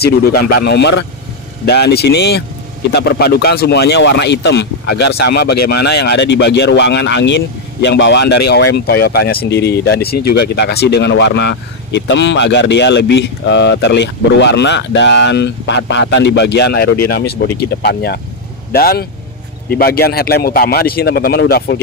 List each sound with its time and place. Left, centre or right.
0.0 s a man's voice: left
10.1 s speech: left
10.4 s a man's voice: left